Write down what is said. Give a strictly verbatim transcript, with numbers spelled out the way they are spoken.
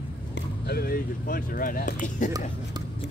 I didn't think you could punch it right at me.